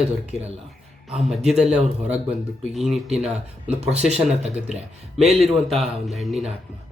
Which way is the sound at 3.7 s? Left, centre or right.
Right.